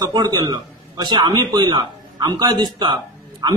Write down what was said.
Support केल्लो अशें आमी पळयला, आमकां दिसता. आमी.